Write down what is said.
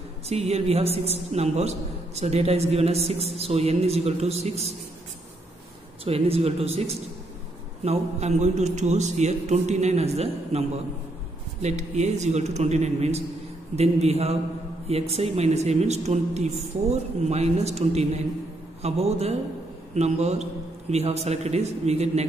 See, here we have 6 numbers, so data is given as 6, so n is equal to 6. So n is equal to 6. Now I am going to choose here 29 as the number. Let a is equal to 29 means, then we have xi minus a means 24 minus 29. Above the number we have selected is, we get negative.